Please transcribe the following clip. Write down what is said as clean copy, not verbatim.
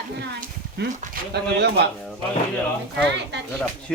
ตัดกระเบื้องบ่ เดี๋ยวเราเตรียมเข้าระดับ